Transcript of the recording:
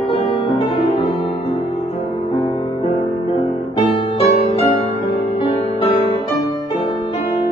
(no speech)